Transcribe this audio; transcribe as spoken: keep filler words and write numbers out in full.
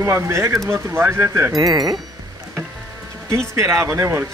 Uma mega de uma trollagem, né, Teco? Uhum. Tipo, quem esperava, né, mano?